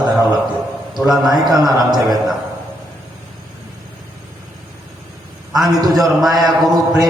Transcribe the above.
धरावं लागते. तुला नाही कळणार आमच्या वेदना. आम्ही तुझ्यावर माया करू, प्रेम.